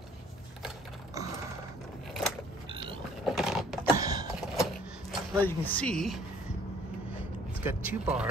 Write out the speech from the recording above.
As you can see, it's got two bars.